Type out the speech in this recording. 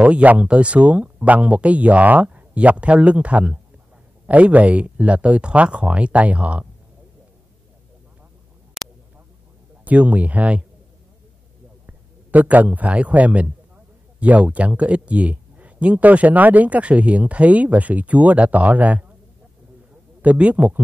Dòng tôi xuống bằng một cái giỏ dọc theo lưng thành. Ấy vậy là tôi thoát khỏi tay họ. Chương 12. Tôi cần phải khoe mình, dầu chẳng có ích gì, nhưng tôi sẽ nói đến các sự hiện thấy và sự Chúa đã tỏ ra. Tôi biết một